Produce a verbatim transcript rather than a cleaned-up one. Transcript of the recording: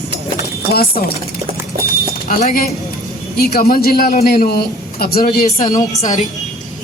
వాస్తవం. అలాగే ఈ ఖమ్మం జిల్లాలో నేను అబ్జర్వ్ చేశాను ఒకసారి.